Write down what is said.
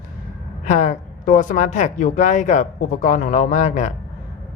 หากตัว Smart Tag อยู่ใกล้กับอุปกรณ์ของเรามากเนี่ย